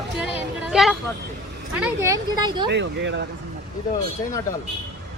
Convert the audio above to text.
ಕೇಳ. ಅಣ್ಣ, ಇದು ಏನ್ ಗಿಡ ಇದು? ಇದು ಚೈನಾ ಡಾಲ್.